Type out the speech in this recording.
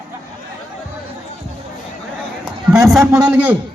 Darshan Mudalgi.